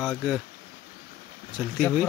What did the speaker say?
आग चलती हुई।